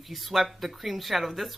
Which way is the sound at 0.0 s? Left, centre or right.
Centre.